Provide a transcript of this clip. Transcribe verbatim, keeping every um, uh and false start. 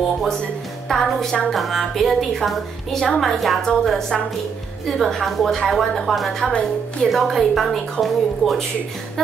或是大陆、香港啊，别的地方，你想要买亚洲的商品，日本、韩国、台湾的话呢，他们也都可以帮你空运过去。那。